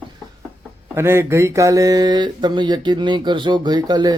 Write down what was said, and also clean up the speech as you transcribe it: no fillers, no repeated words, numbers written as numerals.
અને ગઈકાલે તમે યકીન નહીં કરશો, ગઈકાલે.